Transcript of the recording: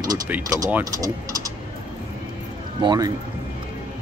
Would be delightful. Morning.